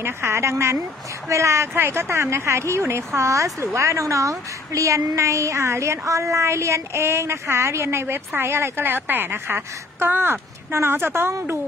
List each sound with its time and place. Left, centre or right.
0.0 s a woman's voice: right